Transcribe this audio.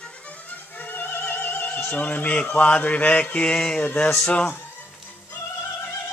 Ci sono i miei quadri vecchi adesso.